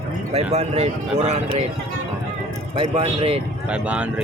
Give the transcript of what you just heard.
500, 400, 500. 500.